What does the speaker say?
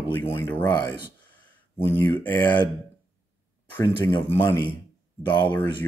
Going to rise. When you add printing of money, dollars,